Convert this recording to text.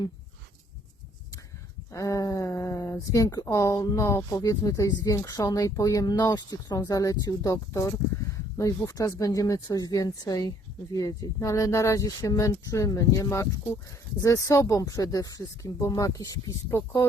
O, no powiedzmy tej zwiększonej pojemności, którą zalecił doktor. No i wówczas będziemy coś więcej wiedzieć. No ale na razie się męczymy, nie, Maczku? Ze sobą przede wszystkim, bo Maki śpi spokojnie.